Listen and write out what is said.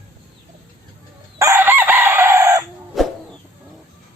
(no speech)